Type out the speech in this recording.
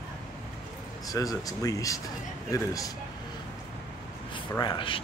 It says it's leased. It is thrashed.